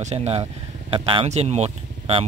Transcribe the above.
Sẽ là 8 trên 1 và.